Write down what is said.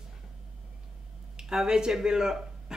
A već je bilo.